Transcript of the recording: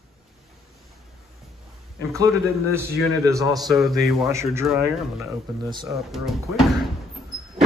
Included in this unit is also the washer dryer. I'm going to open this up real quick.